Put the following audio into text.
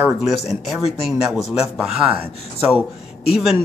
Hieroglyphs and everything that was left behind. So even